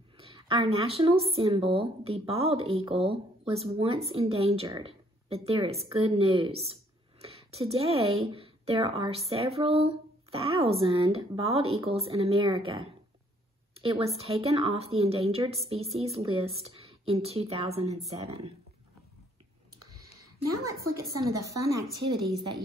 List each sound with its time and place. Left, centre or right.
0.2 s a woman's voice: centre
20.6 s a woman's voice: centre